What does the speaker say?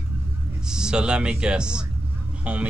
So let me guess. Homie.